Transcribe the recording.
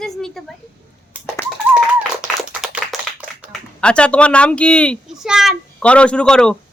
নিতে পারি। আচ্ছা, তোমার নাম কি? ঈশান। করো, শুরু করো।